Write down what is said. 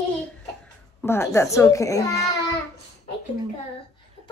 But that's okay.